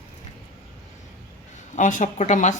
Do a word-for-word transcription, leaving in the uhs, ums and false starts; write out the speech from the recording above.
আমার সবকটা মাছ।